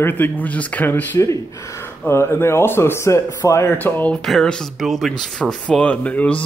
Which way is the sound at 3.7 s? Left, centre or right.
Left.